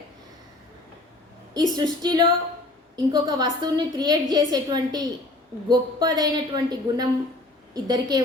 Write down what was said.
ఈ సృష్టిలో ఇంకొక వస్తువుని క్రియేట్ చేసేటువంటి గొప్పదైనటువంటి గుణం ఇద్దరికే.